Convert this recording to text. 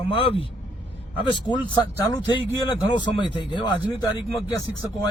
આવી. હવે સ્કૂલ ચાલુ થઈ ગઈ અને ઘણો સમય થઈ ગયો. આજની તારીખમાં ક્યાં શિક્ષકો?